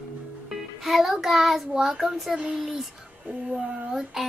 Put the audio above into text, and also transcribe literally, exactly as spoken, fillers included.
Hello guys, welcome to Lily's World.